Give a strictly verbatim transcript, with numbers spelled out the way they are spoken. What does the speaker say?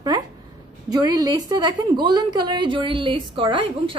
আপনার জরির লেসটা দেখেন, গোল্ডেন কালারের জরির লেস করা এবং।